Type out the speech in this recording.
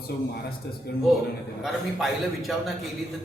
महाराष्ट्र हो, कारण मी पाहिलं, विचारणा केली तर.